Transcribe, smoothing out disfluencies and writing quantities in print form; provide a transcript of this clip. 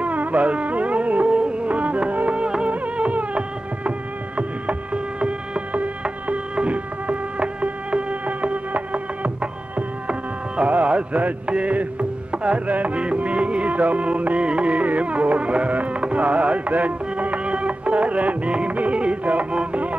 వసూద. ఆసజే అరణి మీసముని బొర్ర ఆసజే అరణి మీసముని.